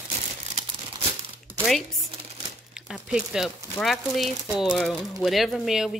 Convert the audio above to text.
Grapes. I picked up broccoli for whatever meal we